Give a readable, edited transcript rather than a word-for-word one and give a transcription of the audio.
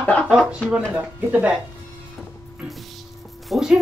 Oh, she running up. Get the bat. Oh, she.